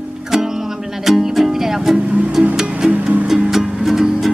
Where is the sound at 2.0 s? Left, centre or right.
Right.